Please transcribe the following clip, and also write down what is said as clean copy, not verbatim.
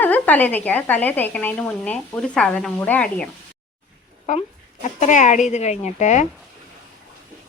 അത് തലയിൽ തേക്കുക. തലയിൽ തേക്കണതിന് മുന്നേ ഒരു സാധനം കൂടെ ആഡ് ചെയ്യണം. അപ്പം അത്ര ആഡ് ചെയ്ത് കഴിഞ്ഞിട്ട്.